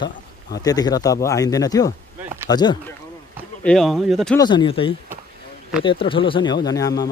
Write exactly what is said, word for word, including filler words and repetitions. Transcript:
त्यतिखेर त अब आइँदैन थियो। हजुर, ए अँ यो त ठुलो छ नि, यो त यो त यत्रो ठुलो छ नि हौ झन् आमामा।